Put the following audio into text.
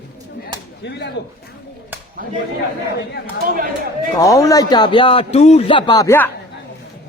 ကောင်းလိုက်တာဗျာ2လက်ပါဗျ။